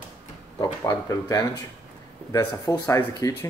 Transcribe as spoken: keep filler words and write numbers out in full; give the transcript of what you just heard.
Tá ocupado pelo Tenet, dessa full size kit.